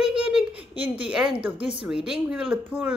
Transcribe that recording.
Beginning in the end of this reading, we will pull